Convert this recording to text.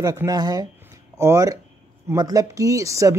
रखना है और मतलब कि सभी।